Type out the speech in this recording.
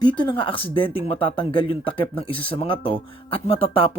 Dito na nga aksidenteng matatanggal yung takip ng isa sa mga to at matatapos.